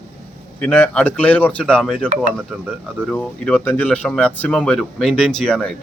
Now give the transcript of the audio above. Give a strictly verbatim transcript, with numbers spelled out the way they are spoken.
പിന്നെ അടുക്കളയിൽ കുറച്ച് ഡാമേജ് ഒക്കെ വന്നിട്ടുണ്ട്. അതൊരു ഇരുപത്തഞ്ച് ലക്ഷം മാക്സിമം വരും മെയിൻറ്റെയിൻ ചെയ്യാനായിട്ട്.